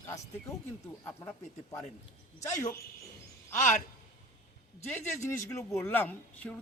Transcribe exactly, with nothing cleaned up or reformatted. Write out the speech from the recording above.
কাছ থেকেও কিন্তু আপনারা পেতে পারেন। যাই হোক, আর যে যে জিনিসগুলো বললাম সেগুলো।